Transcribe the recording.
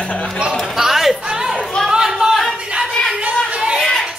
ตาย